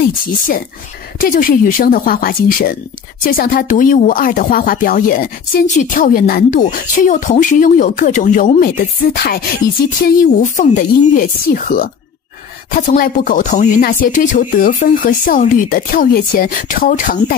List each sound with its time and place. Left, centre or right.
1.2 s speech: left